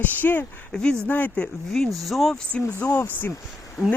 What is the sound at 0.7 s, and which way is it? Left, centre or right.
Speech, centre.